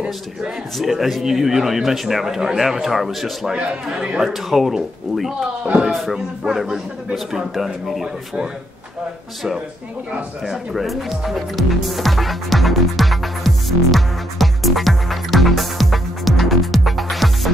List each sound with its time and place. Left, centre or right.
0.7 s a man's voice: centre
3.5 s a man's voice: centre
4.2 s a man's voice: centre
10.4 s music: centre